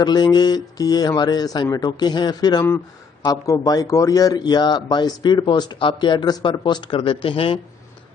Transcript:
कर लेंगे कि ये हमारे असाइनमेंट ओके हैं। फिर हम आपको बाय कोरियर या by speed post आपके एड्रेस पर पोस्ट कर देते हैं।